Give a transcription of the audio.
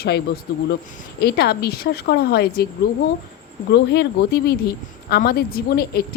বিষয়বস্তুগুলো। এটা বিশ্বাস করা হয় যে গ্রহের গতিবিধি আমাদের জীবনে একটি।